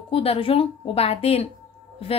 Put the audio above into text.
Beaucoup d'argent وبعدين.